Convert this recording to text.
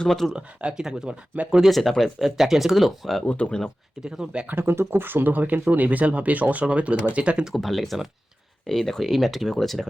শুধুমাত্র কি থাকবে, তোমার ম্যাথ করে দিয়েছে, তারপরে চারটি অ্যান্সার করে দিল, উত্তর করে নাও। কিন্তু এখানে তোমার ব্যাখ্যাটা কিন্তু খুব সুন্দরভাবে কিন্তু নির্ভেজালভাবে সহজ সরলভাবে তুলে ধরা হয়েছে, এটা কিন্তু খুব ভালো লেগেছে আমার। এই দেখো এই ম্যাথটা কীভাবে করেছে দেখো।